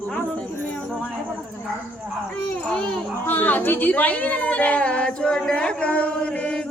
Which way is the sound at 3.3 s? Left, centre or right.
Left.